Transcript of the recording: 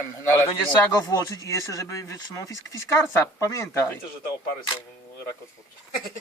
Ale będzie trzeba go włożyć i jeszcze, żeby wytrzymał Fiskarsa, pamiętaj. Widzę, że te opary są rakotwórcze.